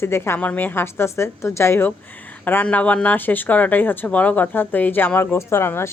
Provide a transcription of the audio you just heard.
দেখে আমার মেয়ে হাসতেছে। তো যাই হোক, রান্না বান্না শেষ করাটাই হচ্ছে বড় কথা। তো এই যে আমার গোস্ত রান্না।